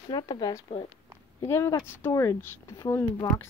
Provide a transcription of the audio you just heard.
It's not the best, but you even got storage, the phone box.